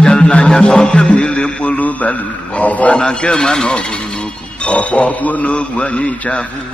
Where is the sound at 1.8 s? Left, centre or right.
Left.